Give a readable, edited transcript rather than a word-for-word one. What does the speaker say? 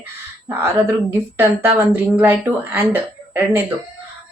ಯಾರಾದರೂ ಗಿಫ್ಟ್ ಅಂತ ಒಂದು ring light and ಎರಡನೇದು.